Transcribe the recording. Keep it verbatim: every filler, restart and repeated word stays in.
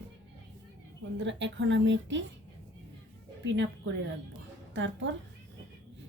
বন্ধুরা, এখন আমি একটি পিন আপ করে রাখবো, তারপর।